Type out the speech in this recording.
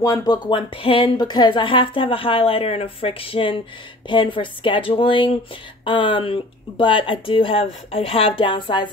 One book, one pen, because I have to have a highlighter and a Frixion pen for scheduling. But I have downsized.